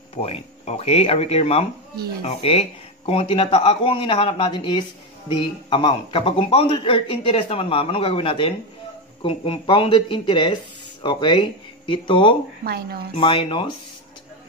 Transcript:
Point. Okay? Are we clear, ma'am? Yes. Okay? Kung ang hinahanap natin is the amount. Kapag compounded interest naman, ma'am, anong gagawin natin? Kung compounded interest, okay, ito minus. Minus.